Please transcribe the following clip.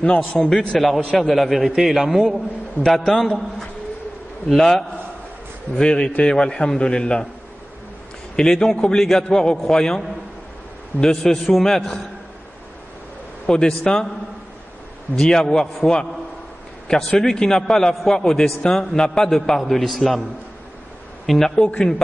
Non, son but, c'est la recherche de la vérité et l'amour d'atteindre la vérité. والحمد لله. Il est donc obligatoire aux croyants de se soumettre au destin, d'y avoir foi. Car celui qui n'a pas la foi au destin n'a pas de part de l'islam. Il n'a aucune part.